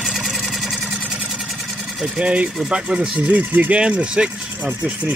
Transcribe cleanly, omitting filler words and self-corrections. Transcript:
Okay, we're back with the Suzuki again, the 6. I've just finished.